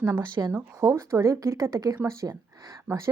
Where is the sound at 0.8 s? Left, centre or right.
Right.